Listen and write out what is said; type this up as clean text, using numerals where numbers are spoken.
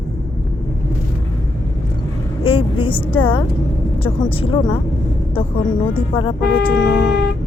এই ব্রিজটা যখন ছিল না তখন নদী পারাপারের জন্য।